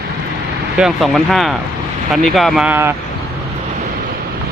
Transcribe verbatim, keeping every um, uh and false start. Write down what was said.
เครื่อง สองพันห้า คันนี้ก็มา